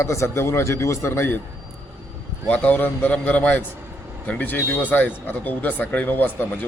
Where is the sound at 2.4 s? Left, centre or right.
Left.